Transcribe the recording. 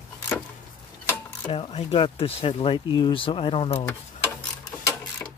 Now, I got this headlight used, so I don't know if